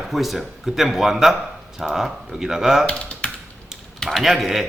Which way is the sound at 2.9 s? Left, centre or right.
Left.